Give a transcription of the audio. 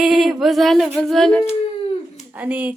बस झालं, बस झालं. आणि.